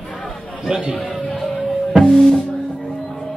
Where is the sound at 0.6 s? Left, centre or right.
Right.